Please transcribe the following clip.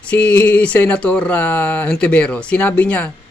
Si Senator Hontiveros, sinabi niya,